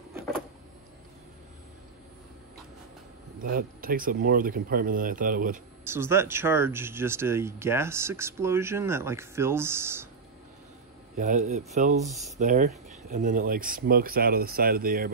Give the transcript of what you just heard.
That takes up more of the compartment than I thought it would. So is that charge just a gas explosion that like fills? Yeah, it fills there and then it like smokes out of the side of the air.